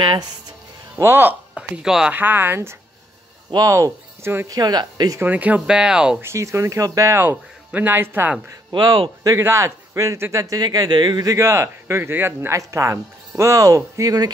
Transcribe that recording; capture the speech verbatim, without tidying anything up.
Nest. What? He got a hand. Whoa, he's gonna kill that. He's gonna kill Belle. She's gonna kill Belle. The nice plum. Whoa, look at that. Look at that nice plum. Whoa, he's gonna.